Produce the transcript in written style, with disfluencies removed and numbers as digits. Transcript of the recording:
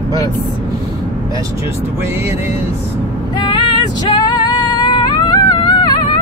But that's just the way it is. That's just.